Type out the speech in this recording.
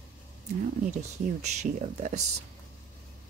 I don't need a huge sheet of this.